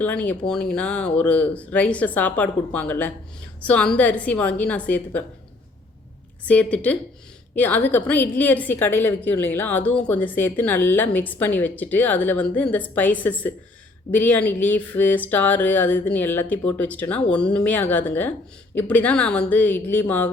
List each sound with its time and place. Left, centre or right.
0.0 s a woman's voice: centre
6.4 s a woman's voice: centre